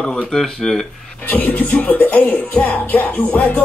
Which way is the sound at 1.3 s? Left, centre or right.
Left.